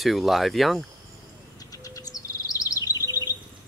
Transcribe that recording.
Two live young.